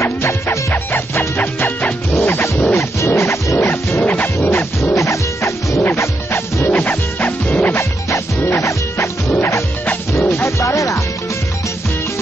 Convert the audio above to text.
Ed Barrera.